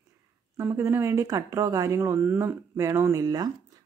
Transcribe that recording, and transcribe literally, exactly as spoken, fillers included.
നമുക്കിതിന് വേണ്ടി കട്ടറോ കാര്യങ്ങളോ ഒന്നും വേണമെന്നില്ല.